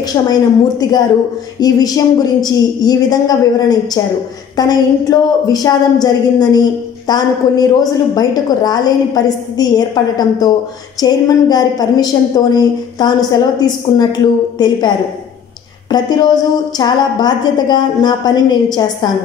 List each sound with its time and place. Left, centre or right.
0.0 s a woman's voice: centre